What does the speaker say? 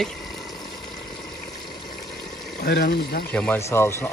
Ayranımızdan. Kemal sağ olsun.